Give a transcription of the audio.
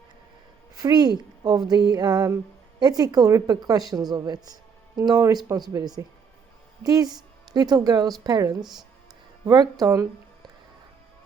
Free of the ethical repercussions of it. No responsibility. These little girls' parents worked on.